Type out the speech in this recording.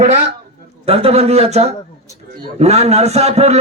కూడా దళిత బంధు ఇవ్వచ్చా? నా నర్సాపూర్.